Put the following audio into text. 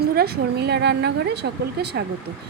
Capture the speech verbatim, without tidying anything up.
বন্ধুরা, শর্মিলা রান্নাঘরে সকলকে স্বাগত।